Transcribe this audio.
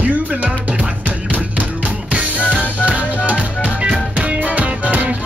You be lucky if I stay with you.